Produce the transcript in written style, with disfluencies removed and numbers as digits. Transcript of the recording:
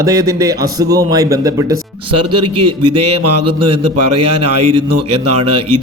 അദ്ദേഹത്തിന്റെ അസുഖവുമായി ബന്ധപ്പെട്ട് സർജറിക്ക് വിധേയമാകുന്നു എന്ന് പറയാനായിരുന്നു എന്നാണ്.